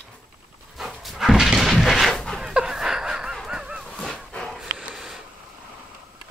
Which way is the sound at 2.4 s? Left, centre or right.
Centre.